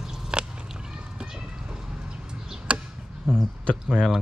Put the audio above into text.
ទឹកវាឡើង។